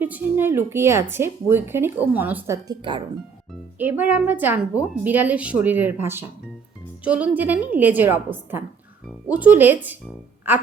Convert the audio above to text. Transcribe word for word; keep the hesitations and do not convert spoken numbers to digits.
পিছনে লুকিয়ে আছে বৈজ্ঞানিক ও মনস্তাত্ত্বিক কারণ। এবার আমরা জানব বিড়ালের শরীরের ভাষা। চলুন জেনে নিই লেজের অবস্থান। উঁচু লেজ।